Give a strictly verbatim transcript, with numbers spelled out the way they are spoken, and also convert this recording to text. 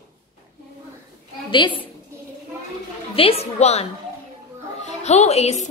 This. This one. Who is